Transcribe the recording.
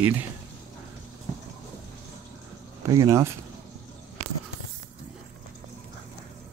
Big enough.